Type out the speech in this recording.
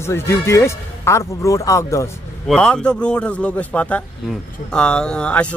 ٲسۍ ڈیوٹی أسۍ عرفہٕ برونٛٹھ اکھ دۄہ حظ۔ اکھ دۄہ برونٛٹھ حظ لوٚگ اَسہِ پتہ۔ اَسہِ۔